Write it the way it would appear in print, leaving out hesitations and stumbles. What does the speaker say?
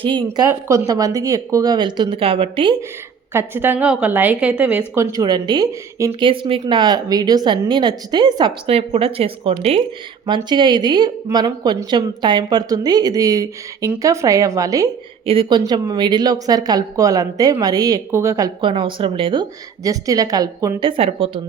ఇంకా కొంతమందికి ఎక్కువగా వెళ్తుంది కాబట్టి ఖచ్చితంగా ఒక లైక్ అయితే వేసుకొని చూడండి. ఇన్ కేస్ మీకు నా వీడియోస్ అన్నీ నచ్చితే సబ్స్క్రైబ్ కూడా చేసుకోండి. మంచిగా ఇది మనం కొంచెం టైం పడుతుంది, ఇది ఇంకా ఫ్రై అవ్వాలి. ఇది కొంచెం మిడిల్లో ఒకసారి కలుపుకోవాలంతే, మరీ ఎక్కువగా కలుపుకోని అవసరం లేదు. జస్ట్ ఇలా కలుపుకుంటే సరిపోతుంది.